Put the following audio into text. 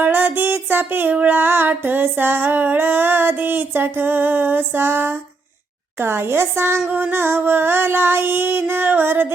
हळदीचा पिवळा ठसा, हळदीचा ठसा. काय सांगू नवलाई नवर.